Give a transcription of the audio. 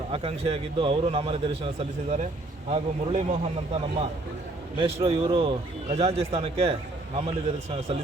ಆಕಾಂಕ್ಷಿಯಾಗಿದ್ದು ಅವರು ನಾಮನಿರ್ದೇಶನ ಸಲ್ಲಿಸಿದ್ದಾರೆ. ಹಾಗೂ ಮುರಳಿ ಮೋಹನ್ ಅಂತ ನಮ್ಮ ಮೇಷ್ಟ್ರು, ಇವರು ಖಜಾಂಚಿ ಸ್ಥಾನಕ್ಕೆ ನಾಮನಿರ್ದೇಶನ.